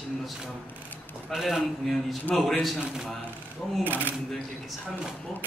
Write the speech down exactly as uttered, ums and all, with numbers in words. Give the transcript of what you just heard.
것처럼 이 빨래라는 공연이 정말 오랜 시간 동안 너무 많은 분들께 이렇게 사랑받고.